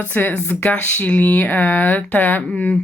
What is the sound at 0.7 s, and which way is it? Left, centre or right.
A woman's voice, left.